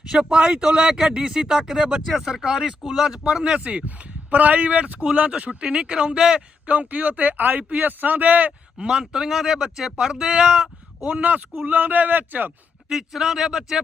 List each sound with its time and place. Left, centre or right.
0.1 s speech: centre
3.1 s speech: centre
3.8 s speech: right; by 6.4 s centre
6.7 s speech: right
8.8 s speech: centre; by 12.5 s right
12.9 s speech: centre